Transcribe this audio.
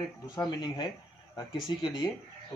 एक दूसरा मीनिंग है किसी के लिए। तो।